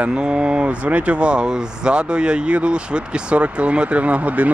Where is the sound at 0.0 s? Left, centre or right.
Centre.